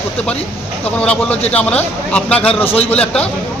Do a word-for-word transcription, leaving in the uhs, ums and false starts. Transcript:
করতে পারি। তখন ওরা বললো যে এটা আমরা আপনা ঘর রসোই বলে একটা।